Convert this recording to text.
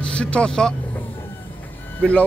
Si toosa bilow.